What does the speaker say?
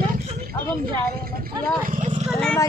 अब हम जा रहे हैं मथुरा। हमारी।